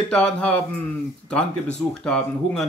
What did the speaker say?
Getan haben, Kranke besucht haben, Hunger.